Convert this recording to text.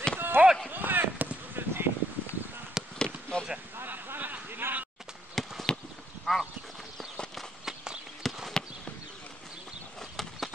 Pojď! Dobře. Ano.